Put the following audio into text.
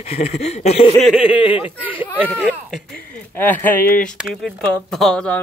Your stupid puff balls on.